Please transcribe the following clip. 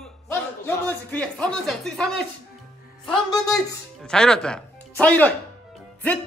まず4分の1クリア。3分の1だ。次3分の1。3分の1。茶色やったんや。茶色い。絶